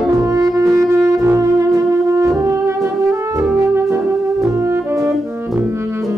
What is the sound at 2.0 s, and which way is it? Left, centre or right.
Brass instrument, right.